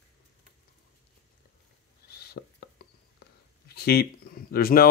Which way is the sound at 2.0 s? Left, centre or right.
Left.